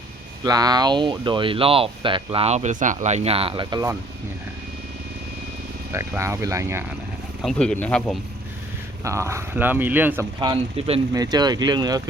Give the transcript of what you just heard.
ร้าวโดยรอบแตกร้าวเป็นลักษณะลายงาแล้วก็ร่อนนี่นะฮะ แตกร้าวเป็นลายงานะฮะทั้งผืนนะครับผม แล้วมีเรื่องสำคัญที่เป็น major อีกเรื่องนึงก็คือ